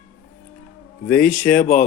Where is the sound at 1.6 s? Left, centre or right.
Left.